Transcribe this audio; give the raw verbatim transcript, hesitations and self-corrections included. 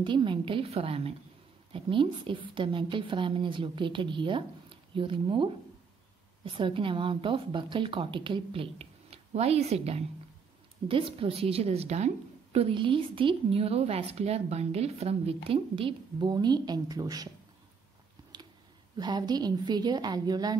The mental foramen. That means if the mental foramen is located here, you remove a certain amount of buccal cortical plate. Why is it done? This procedure is done to release the neurovascular bundle from within the bony enclosure. You have the inferior alveolar